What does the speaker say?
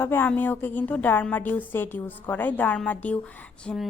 তবে আমি ওকে কিন্তু ডার্মাডিউ সেট ইউজ করাই। ডার্মাডিউ।